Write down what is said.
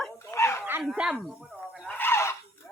อั้นซ้ำ